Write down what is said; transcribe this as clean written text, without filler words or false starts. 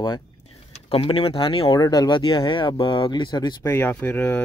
हुआ है। कंपनी में था नहीं, ऑर्डर डलवा दिया है। अब अगली सर्विस पे या फिर।